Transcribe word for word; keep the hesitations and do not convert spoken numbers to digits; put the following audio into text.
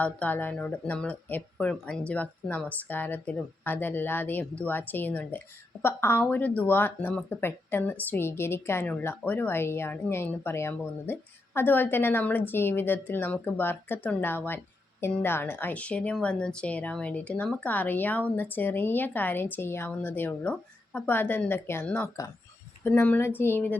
തആലാനോട് നമ്മൾ എപ്പോഴും അഞ്ച് വക്ത് നമസ്കാരത്തിലും അതല്ലാതെയും ദുആ ചെയ്യുന്നുണ്ട്. അപ്പോൾ ആ ഒരു ദുആ നമുക്ക് പെട്ടെന്ന് സ്വീകരിക്കാനുള്ള ഒരു വഴിയാണ് ഞാൻ ഇന്ന് പറയാൻ പോകുന്നത്. അതുപോലെ തന്നെ നമ്മൾ ജീവിതത്തിൽ നമുക്ക് ബർക്കത്തുണ്ടാവാൻ എന്താണ് ഐശ്വര്യം വന്നു ചേരാൻ വേണ്ടിയിട്ട് നമുക്കറിയാവുന്ന ചെറിയ കാര്യം ചെയ്യാവുന്നതേ ഉള്ളൂ. അപ്പോൾ അതെന്തൊക്കെയാണെന്ന് നോക്കാം. അപ്പം നമ്മളെ ജീവിത